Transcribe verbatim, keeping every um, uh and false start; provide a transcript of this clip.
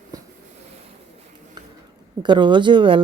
ఇంకా రోజు వెళ్ళ.